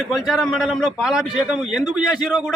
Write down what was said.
కొల్చారం మండలంలో పాలాభిషేకం ఎందుకు చేసిరో కూడా.